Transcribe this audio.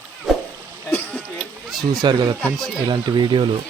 చూశారు కదా ఫ్రెండ్స్, ఇలాంటి వీడియోలు.